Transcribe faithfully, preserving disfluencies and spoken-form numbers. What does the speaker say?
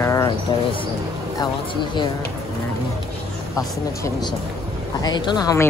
There is an L R T here and bus interchange. I don't know how many.